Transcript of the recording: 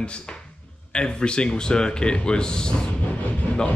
Every single circuit was not